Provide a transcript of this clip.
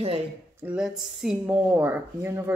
Okay, let's see more. Universe.